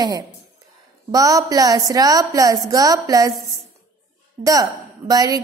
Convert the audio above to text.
है। ब प्लस र प्लस ग प्लस the,